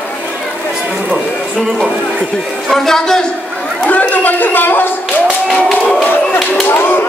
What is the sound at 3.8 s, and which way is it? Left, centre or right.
Speech, left.